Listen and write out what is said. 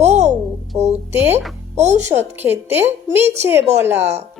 ঔ, ঔতে ঔষধ খেতে মিছে বলা।